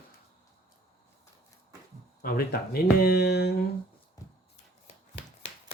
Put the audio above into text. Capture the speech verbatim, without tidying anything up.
เอาไปตัดนิดนึง